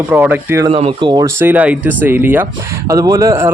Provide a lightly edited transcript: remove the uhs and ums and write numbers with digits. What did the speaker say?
പ്രോഡക്റ്റുകൾ നമുക്ക് ഹോൾസെയിലായിട്ട് സെയിൽ ചെയ്യാം. അതുപോലെ.